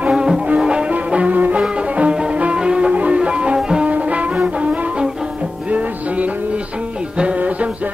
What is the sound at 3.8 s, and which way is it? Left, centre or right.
Music, right.